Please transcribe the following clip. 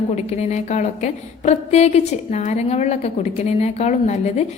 കുടിക്കുന്നതിനേക്കാളൊക്കെ, പ്രത്യേകിച്ച് നാരങ്ങ വെള്ളമൊക്കെ കുടിക്കുന്നതിനേക്കാളും നല്ലത്.